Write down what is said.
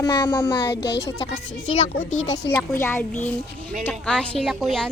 Mama mga guys, at saka sila ko tita, sila Kuya Alvin, tsaka sila Kuya.